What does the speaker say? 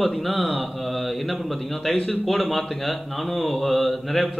பார்த்தீங்கன்னா என்ன பண்ண பார்த்தீங்கன்னா, தயவுசெய்து கோடை மாற்றுங்க. நானும் நிறைய.